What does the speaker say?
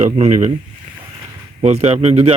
যত্ন নেবেন বলতে আপনি যদি।